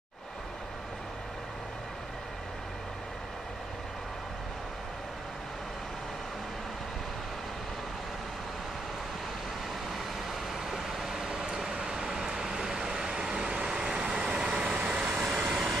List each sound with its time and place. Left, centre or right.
10.7 s vehicle: centre
15.5 s vehicle: centre